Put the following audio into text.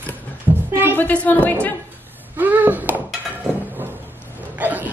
You can put this one away too.